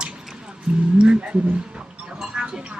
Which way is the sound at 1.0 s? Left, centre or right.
Right.